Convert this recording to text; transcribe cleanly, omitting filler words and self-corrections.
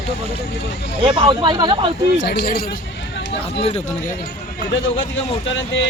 ए पावती माझी बघा पावती. Side side side आतमध्ये ठेवतो ना घ्या. तिथे दोघं तिघं मोठं ते.